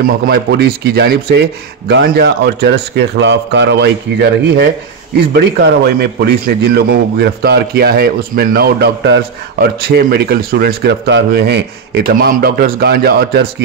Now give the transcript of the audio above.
महकमा पुलिस की जानिब से गांजा और चरस के खिलाफ कार्रवाई की जा रही है। इस बड़ी कार्रवाई में पुलिस ने जिन लोगों को गिरफ्तार किया है उसमें 9 डॉक्टर्स और 6 मेडिकल स्टूडेंट्स गिरफ्तार हुए हैं। ये तमाम डॉक्टर्स गांजा और चरस की।